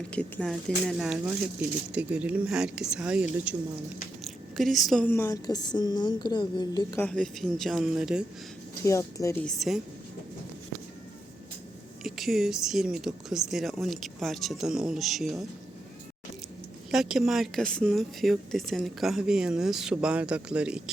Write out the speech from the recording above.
Marketlerde neler var hep birlikte görelim. Herkese hayırlı cumalar. Kristof markasının gravürlü kahve fincanları fiyatları ise 229 lira, 12 parçadan oluşuyor. Lake markasının fiyok deseni kahve yanı su bardakları.